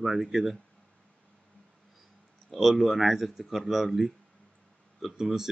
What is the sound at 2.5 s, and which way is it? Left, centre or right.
Speech, centre.